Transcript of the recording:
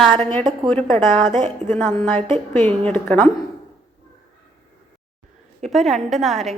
നാരങ്ങയുടെ കുരു പെടാതെ ഇത് നന്നായിട്ട് പിഴിഞ്ഞെടുക്കണം. ഇപ്പോൾ 2 നാരങ്ങ.